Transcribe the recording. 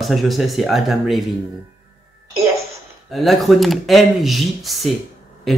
Ça je sais, c'est Adam Levine. Yes. L'acronyme MJC est